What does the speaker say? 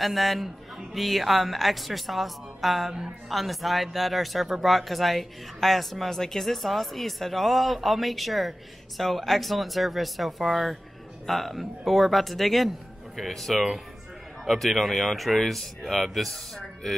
And then the extra sauce on the side that our server brought, because I asked him, I was like, is it saucy? He said, oh, I'll make sure. So excellent service so far. But we're about to dig in. Okay, so update on the entrees. This